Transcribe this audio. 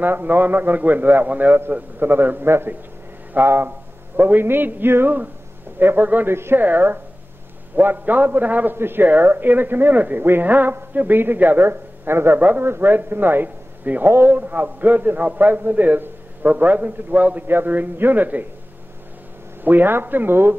No, I'm not going to go into that one there. That's another message. But we need you if we're going to share what God would have us to share in a community. We have to be together, and as our brother has read tonight, behold how good and how pleasant it is for brethren to dwell together in unity. We have to move.